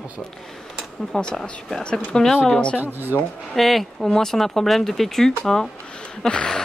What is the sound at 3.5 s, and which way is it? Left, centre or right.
Speech, centre.